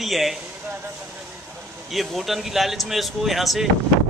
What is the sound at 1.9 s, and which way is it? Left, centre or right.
Speech, centre.